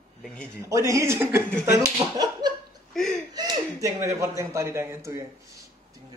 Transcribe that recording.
Deng Hijin. Oh, deng Hijin, kita lupa. Itu yang dari part yang tadi dang itu yang.